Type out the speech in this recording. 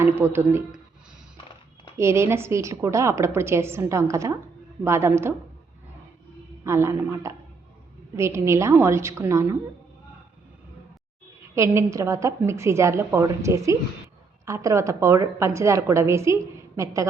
నానిపోతుంది. ఏదైనా స్వీట్లు కూడా అప్పుడప్పుడు చేస్తుంటాం కదా బాదంతో, అలా అన్నమాట. వీటిని ఇలా ఒలుచుకున్నాను. ఎండిన తర్వాత మిక్సీ జార్లో పౌడర్ చేసి ఆ తర్వాత పౌడర్ పంచదార కూడా వేసి మెత్తగా.